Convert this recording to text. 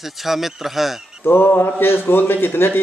शिक्षा मित्र हैं। तो आपके स्कूल में कितने?